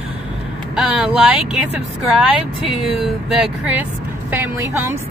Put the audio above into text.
Like and subscribe to the Crisp Family Homestead.